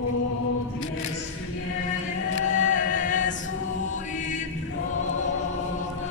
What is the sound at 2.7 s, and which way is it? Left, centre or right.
Music, left.